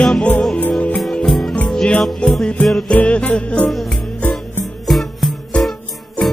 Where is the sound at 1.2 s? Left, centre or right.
Centre.